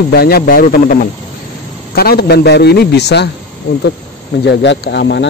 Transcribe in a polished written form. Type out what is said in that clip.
Bannya baru teman-teman. Karena untuk ban baru ini bisa untuk menjaga keamanan.